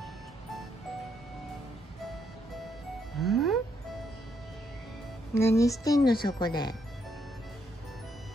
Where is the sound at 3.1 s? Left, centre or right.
Centre.